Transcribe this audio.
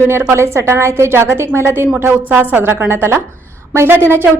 Junior college, Satana येथे जागतिक महिला दिन मोठ्या उत्साहात साजरा करण्यात आला. महिला दिनाच्या.